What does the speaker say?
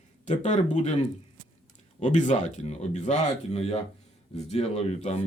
Тепер будемо обязательно, обязательно я сделаю там.